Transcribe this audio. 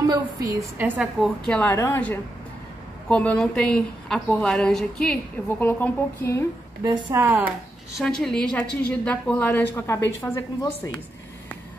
Como eu fiz essa cor que é laranja, como eu não tenho a cor laranja aqui, eu vou colocar um pouquinho dessa chantilly já tingida da cor laranja que eu acabei de fazer com vocês.